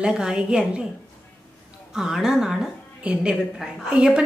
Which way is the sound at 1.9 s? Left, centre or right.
Centre.